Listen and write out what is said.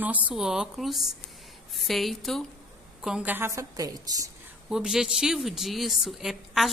Nosso óculos feito com garrafa PET. O objetivo disso é